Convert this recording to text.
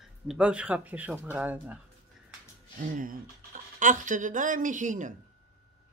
De boodschapjes opruimen. En achter de naaimachine.